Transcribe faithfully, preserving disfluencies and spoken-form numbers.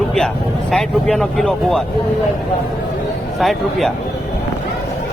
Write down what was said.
રૂપિયા, સાઠ રૂપિયાનો કિલો ગુવાર, સાઠ રૂપિયા.